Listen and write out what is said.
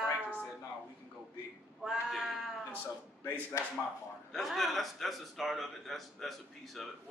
Franklin said, "No, we can go big." Wow. And so basically, that's my part of it. That's the start of it. That's a piece of it.